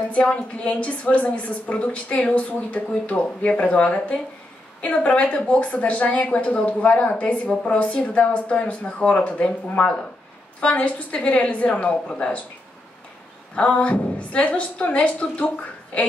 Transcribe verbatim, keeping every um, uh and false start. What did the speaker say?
Потенциални клиенти, свързани с продуктите или услугите, които вие предлагате, и направете блок съдържание, което да отговаря на тези въпроси и да дава стойност на хората, да им помага. Това нещо ще ви реализира много продажби. А, следващото нещо тук е